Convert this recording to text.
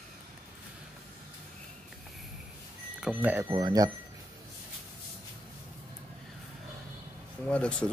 Công nghệ của Nhật. Cũng được sử dụng.